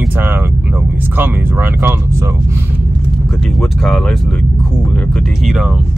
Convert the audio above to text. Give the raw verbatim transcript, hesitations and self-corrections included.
Time, you know, it's coming, it's around the corner. So cut this what's called, it's a little cool and cut the heat on.